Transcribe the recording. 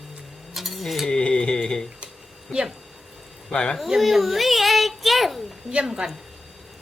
เยี่ยม อร่อยไหม เยี่ยมเยี่ยมเยี่ยม เยี่ยมก่อน